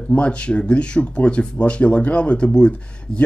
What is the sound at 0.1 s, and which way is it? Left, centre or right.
Speech, left.